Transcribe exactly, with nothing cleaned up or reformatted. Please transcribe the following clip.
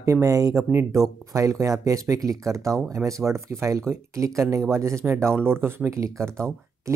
पे मैं एक अपनी डॉक फाइल को यहाँ पे इस पर क्लिक करता हूँ, M S word की फाइल को क्लिक करने के बाद जैसे इसमें डाउनलोड का उसमें क्लिक करता हूँ। क्लिक।